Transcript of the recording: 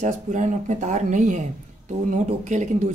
पुराने नोट में तार नहीं है तो नोट ओके, लेकिन दो।